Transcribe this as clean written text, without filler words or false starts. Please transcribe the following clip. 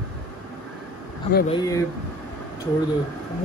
हमें भाई ये छोड़ दो।